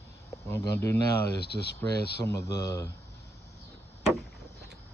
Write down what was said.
What I'm gonna do now is just spread some of the